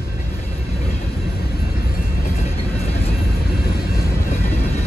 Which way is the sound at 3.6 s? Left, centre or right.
Left.